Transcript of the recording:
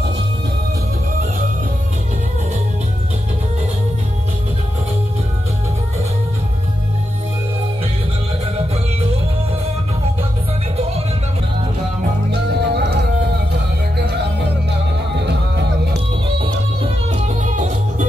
పేదల గడపల్లో నువ్వు పచ్చని తోరణం. రామన్న, తారక రామన్న.